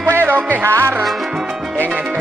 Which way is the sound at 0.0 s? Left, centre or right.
Right.